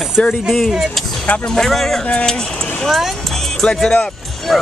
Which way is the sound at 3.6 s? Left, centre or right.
Centre.